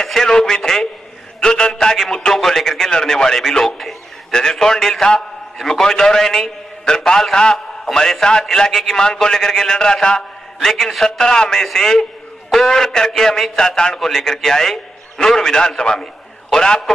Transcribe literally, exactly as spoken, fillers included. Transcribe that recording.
ऐसे लोग भी थे जो जनता के मुद्दों को लेकर के लड़ने वाले भी लोग थे, जैसे सोनडील था, इसमें कोई दौरा नहीं, धनपाल था, हमारे साथ इलाके की मांग को लेकर के लड़ रहा था। लेकिन सत्रह में से कोर करके हम इस चाचान को लेकर के आए नूर विधानसभा में। और आपको।